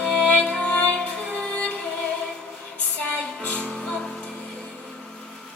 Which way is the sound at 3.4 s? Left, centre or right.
Left.